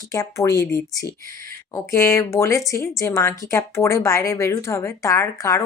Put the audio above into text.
Cap পরিয়ে দিচ্ছি। ওকে বলেছি যে মাঙ্কি ক্যাপ পরে বাইরে বেরোতে হবে, তার কারণ।